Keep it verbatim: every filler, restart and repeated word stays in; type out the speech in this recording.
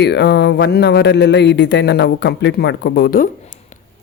One ಅವರಲ್ಲೆಲ್ಲ ಈ ಡಿಸೈನ್ನ ನಾವು complete ಮಾಡ್ಕೋಬೋದು.